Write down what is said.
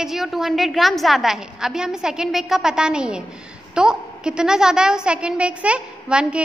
और 200 ग्राम ज़्यादा है। अभी हमें सेकेंड बैग का पता नहीं है, तो कितना ज़्यादा है उस सेकेंड बैग से? 1 kg।